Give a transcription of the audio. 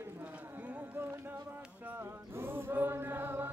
Nubwo nabasha.